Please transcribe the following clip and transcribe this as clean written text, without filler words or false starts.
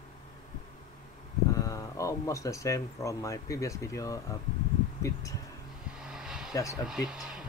Almost the same from my previous video, a bit, just a bit.